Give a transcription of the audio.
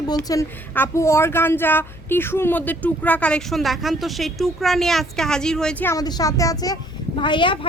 বলছেন আপু অর্গানজা টিস্যুর মধ্যে টুকরা কালেকশন দেখান, তো সেই টুকরা নিয়ে আজকে হাজির হয়েছি। আমাদের সাথে আছে ভাইয়া।